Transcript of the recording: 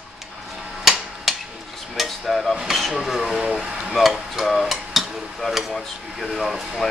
And just mix that up. The sugar will melt a little better once you get it on a flame.